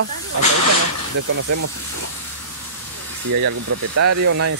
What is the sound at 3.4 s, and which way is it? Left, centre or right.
Speech, right.